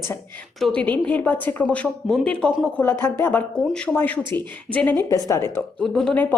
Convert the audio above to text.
প্রতিদিন ভিড় বাড়ছে ক্রমশ। মন্দির কখনো খোলা থাকবে, আবার কোন সময়সূচি, জেনে নিন বিস্তারিত। উদ্বোধনের।